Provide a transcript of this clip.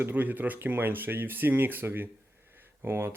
Другі трошки менше. І всі міксові. От.